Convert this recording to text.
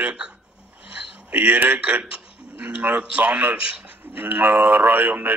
Երեկ այդ ծանր ռայոնների։